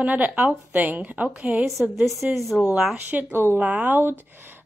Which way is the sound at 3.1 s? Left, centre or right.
Right.